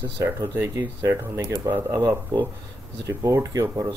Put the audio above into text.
से सेट हो जाएगी। सेट होने के बाद अब आपको इस रिपोर्ट के ऊपर।